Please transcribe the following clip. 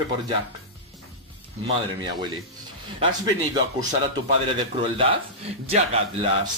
Por Jack. Madre mía, Willy. ¿Has venido a acusar a tu padre de crueldad? Jack Atlas.